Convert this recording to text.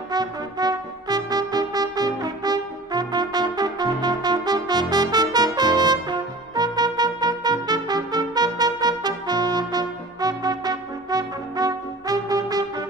(no speech)